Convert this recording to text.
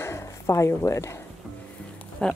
Firewood. But